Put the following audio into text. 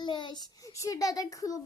Şurada da.